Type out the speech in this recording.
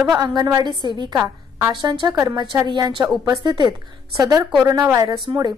अंगणवाडी सेविका, आशांच्या कर्मचारी यांच्या उपस्थितीत सदर कोरोना व्हायरसमुळे.